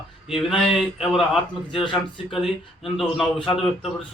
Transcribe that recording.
ಈ ವಿನಯ್ ಅವರ ಆತ್ಮಕ್ಕೆ ಚಿರಶಾಂತಿ ಸಿಕ್ಕಲಿ ಎಂದು ನಾವು ವಿಷಾದ ವ್ಯಕ್ತಪಡಿಸುತ್ತೇವೆ.